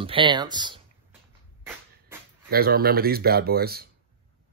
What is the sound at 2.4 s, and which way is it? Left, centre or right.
Speech, right.